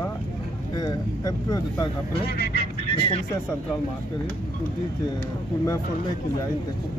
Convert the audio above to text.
Et un peu de temps après, le commissaire central m'a appelé pour m'informer qu'il y a une découpe.